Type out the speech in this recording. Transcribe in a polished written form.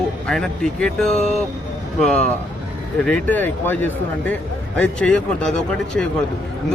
ఆయన ticket rate ఎక్కువ చేస్తున్నంటే అది చేయకూడదు, అదొకటి చేయకూడదు.